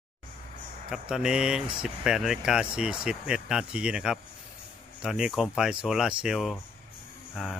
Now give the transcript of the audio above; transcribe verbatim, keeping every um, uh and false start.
ครับตอนนี้ สิบแปดนาฬิกาสี่สิบเอ็ดนาทีนะครับ ตอนนี้โคมไฟโซลาร์เซลล์ อ่า